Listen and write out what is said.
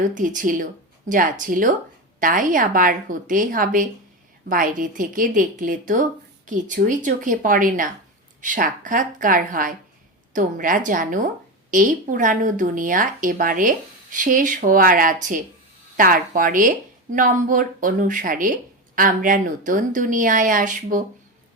ছিল, যা ছিল তাই আবার হতে হবে। বাইরে থেকে দেখলে তো কিছুই চোখে পড়ে না, সাক্ষাৎকার হয়। তোমরা জানো এই পুরানো দুনিয়া এবারে শেষ হওয়ার আছে, তারপরে নম্বর অনুসারে আমরা নতুন দুনিয়ায় আসব।